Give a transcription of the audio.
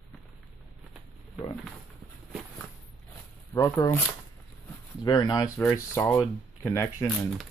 But Velcro is very nice, very solid connection and